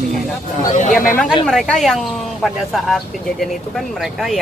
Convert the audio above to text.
Ya memang kan mereka yang pada saat kejadian itu kan mereka.